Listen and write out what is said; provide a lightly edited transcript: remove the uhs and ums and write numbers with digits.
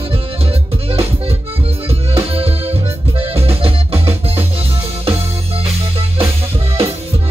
(no speech)